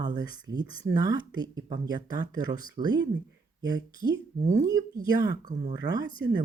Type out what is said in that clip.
Але слід знати і пам'ятати рослини, які ні в якому разі не